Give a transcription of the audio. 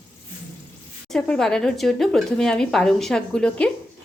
চাপড় বানানোর জন্য প্রথমে আমি পালং শাকগুলোকে